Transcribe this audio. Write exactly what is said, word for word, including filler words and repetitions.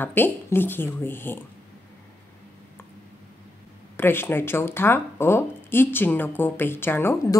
पे लिखे हुए हैं। प्रश्न चौथा अ, इस चिन्ह को पहचानो। दो।